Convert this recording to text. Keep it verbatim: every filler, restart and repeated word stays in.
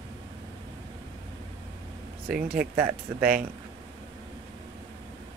So you can take that to the bank.